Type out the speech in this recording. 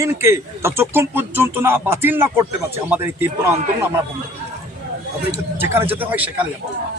আইনকে ততক্ষণ পর্যন্ত না বাতিল না করতে পারছি, আমাদের এই তীব্র আন্দোলন আমরা বন্ধ করব। যেখানে যেতে হয় সেখানে যাবো।